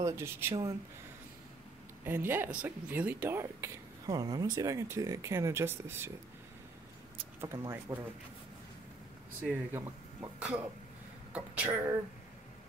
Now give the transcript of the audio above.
Just chilling. And yeah, it's like really dark. Hold on, I'm gonna see if I can adjust this shit. Fucking light, whatever. See, I got my cup, got my chair.